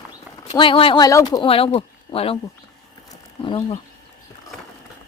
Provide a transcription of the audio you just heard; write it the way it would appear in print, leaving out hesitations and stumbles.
อวยอวยอวยลงผู้อวยลงผู้อวยลงผู้ อวยลงผู้